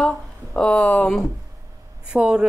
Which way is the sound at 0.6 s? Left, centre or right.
Centre.